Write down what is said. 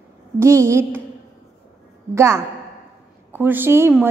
ગીત ગા. ખુશી.